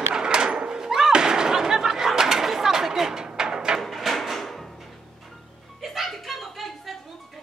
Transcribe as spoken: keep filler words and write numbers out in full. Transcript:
Go and never come to this house again. Is that the kind of girl you said you want to get?